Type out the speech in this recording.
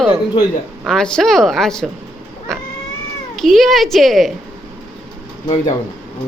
একদম সরে যা। আসো আসো। কি হয়েছে? আমি যাবো না।